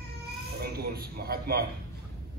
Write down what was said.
परंतु महात्मा।